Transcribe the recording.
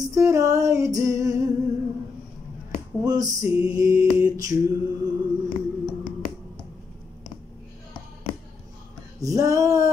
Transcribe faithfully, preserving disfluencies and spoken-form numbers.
That I do will see it through. Love.